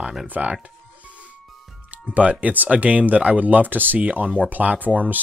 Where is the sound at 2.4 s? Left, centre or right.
Right.